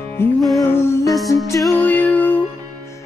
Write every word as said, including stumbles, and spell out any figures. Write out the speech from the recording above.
He will listen to you.